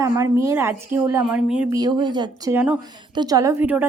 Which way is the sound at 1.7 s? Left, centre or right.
Centre.